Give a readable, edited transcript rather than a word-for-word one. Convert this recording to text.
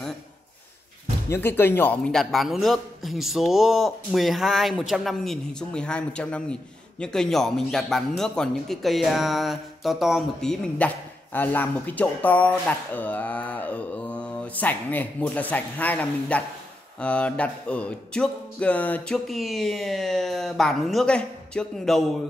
Đấy. Những cái cây nhỏ mình đặt bàn uống nước, hình số 12 150.000, hình số 12 150.000. Những cây nhỏ mình đặt bàn uống nước, còn những cái cây to to một tí mình đặt làm một cái chậu to đặt ở sảnh này, một là sảnh, hai là mình đặt ở trước cái bàn uống nước ấy, trước đầu.